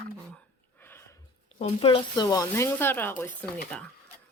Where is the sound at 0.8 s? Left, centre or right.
Centre.